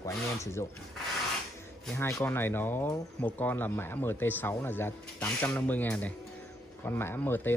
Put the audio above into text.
Của anh em sử dụng. Thì hai con này nó một con là mã MT6 là giá 850.000 này, con mã MT.